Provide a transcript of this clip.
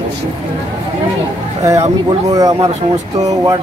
আমি বলবো আমার সমস্ত ওয়ার্ড।